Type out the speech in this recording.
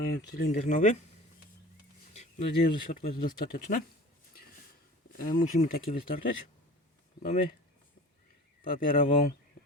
Cylinder nowy. Mam nadzieję, że światło jest dostateczne. Musi mi takie wystarczyć. Mamy papierową.